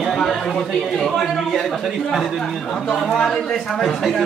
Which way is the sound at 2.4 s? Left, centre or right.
Centre.